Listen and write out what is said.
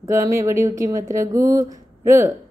ग में बड़ी ऊ की मात्रा गु, र।